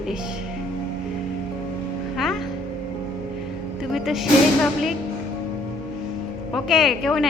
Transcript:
হ্যাঁ, তুমি তো সেই পাবলিক। ওকে, কেউ নাই।